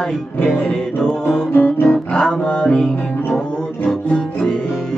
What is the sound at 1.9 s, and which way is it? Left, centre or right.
Music, centre.